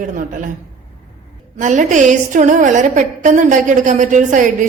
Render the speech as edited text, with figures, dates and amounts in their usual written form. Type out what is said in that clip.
ഇടുന്നോട്ടല്ലേ. നല്ല ടേസ്റ്റുമാണ്. വളരെ പെട്ടെന്ന് ഉണ്ടാക്കിയെടുക്കാൻ പറ്റിയ ഒരു സൈഡ്.